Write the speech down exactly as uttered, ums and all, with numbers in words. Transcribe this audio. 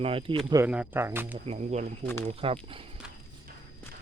น้อยที่อำเภอนากลางจังหวัดหนองบัวลำพูครับ